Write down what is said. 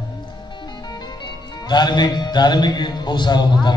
ધાર્મિક એક બહુ સારો બંધારણ.